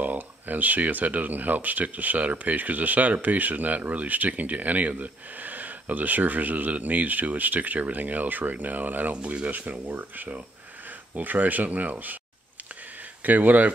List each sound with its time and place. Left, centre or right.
0.0 s speech: right
9.1 s speech: right
12.9 s a sound: right